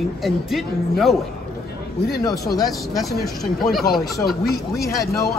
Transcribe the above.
And didn't know it. We didn't know. So that's an interesting point, Caulley. So we had no